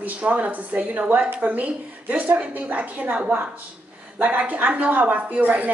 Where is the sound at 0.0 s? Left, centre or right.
Right.